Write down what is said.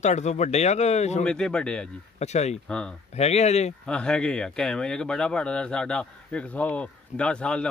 تہاڈے توں وڈے آ کہ؟ اوہ میرے تے وڈے آ جی۔ اچھا جی۔ ہاں۔ ہیگے اجے؟ ہاں، ہیگے آ قائم۔ اک بڑا وڈا ساڈا 110 سال دا۔